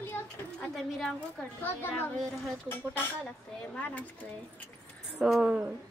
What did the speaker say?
आता मी रांगोळ काढली. रांगोळीवर हळद कुंकू टाकावं लागतंय, मान असतोय. हो.